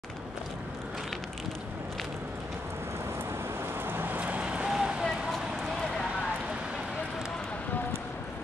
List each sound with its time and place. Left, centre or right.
3.8 s vehicle: right
4.2 s vehicle: right
5.0 s a sound: centre